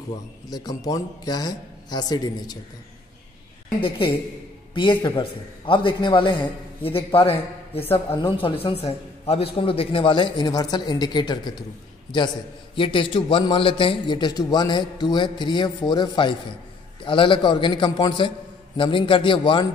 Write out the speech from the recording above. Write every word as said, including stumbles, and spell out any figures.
हुआ, मतलब कंपाउंड क्या है, acid in nature का। देखे पीएच पेपर से अब देखने वाले हैं, ये देख पा रहे हैं ये सब अननोन सॉल्यूशंस हैं। अब इसको हम लोग देखने वाले हैं यूनिवर्सल इंडिकेटर के थ्रू। जैसे ये test tube one मान लेते हैं, ये test tube one है, टू है, थ्री है, फोर है, फाइव है, अलग अलग ऑर्गेनिक कंपाउंड्स है। नंबरिंग कर दिए वन।